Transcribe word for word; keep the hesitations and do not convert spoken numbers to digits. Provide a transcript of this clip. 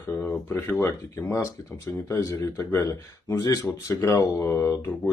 Профилактики, маски, там, санитайзеры и так далее. Но здесь вот сыграл другой.